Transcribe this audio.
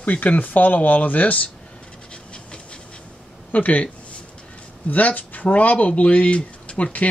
We can follow all of this. Okay, that's probably what came